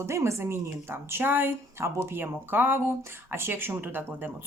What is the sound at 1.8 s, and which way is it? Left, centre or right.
Speech, right.